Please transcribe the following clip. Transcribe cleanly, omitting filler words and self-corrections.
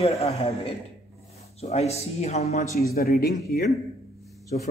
Here I have it. So I see how much is the reading here. So